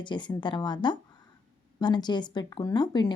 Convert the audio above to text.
చేసిన తర్వాత మనం చేసి పెట్టుకున్న పిండి.